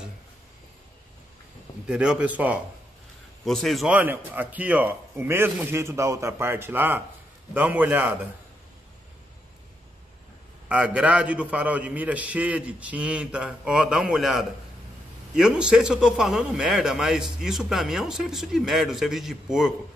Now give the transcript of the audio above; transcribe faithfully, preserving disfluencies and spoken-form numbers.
Entendeu, pessoal? Vocês olham aqui, ó, o mesmo jeito da outra parte lá, dá uma olhada. A grade do farol de milha cheia de tinta, ó, dá uma olhada. Eu não sei se eu tô falando merda, mas isso pra mim é um serviço de merda, um serviço de porco.